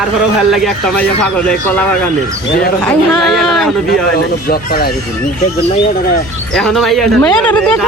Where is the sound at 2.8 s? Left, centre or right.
Centre.